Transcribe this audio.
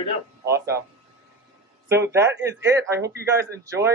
We do. Awesome. So that is it. I hope you guys enjoyed.